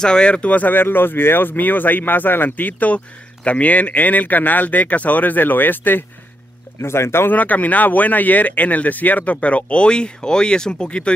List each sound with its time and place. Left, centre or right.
0.0 s speech: centre; by 6.0 s left
6.8 s speech: left
7.3 s speech: left